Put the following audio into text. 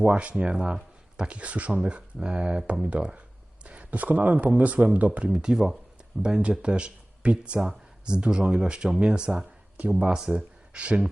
Właśnie na takich suszonych pomidorach. Doskonałym pomysłem do Primitivo będzie też pizza z dużą ilością mięsa, kiełbasy, szynki.